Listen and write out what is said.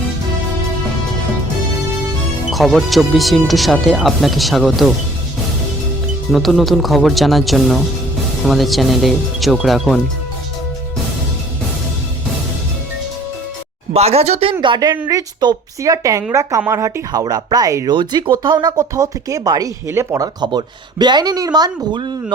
খবর 24 ইন্টুর সাথে আপনাকে স্বাগত। নতুন নতুন খবর জানার জন্য আমাদের চ্যানেলে চোখ রাখুন। বাঘাযতীন, গার্ডেন রিচ, তপসিয়া, ট্যাংরা, কামারহাটি, হাওড়া প্রায় রোজই কোথাও না কোথাও থেকে বাড়ি হেলে পড়ার খবর। বেআইনি নির্মাণ, ভুল।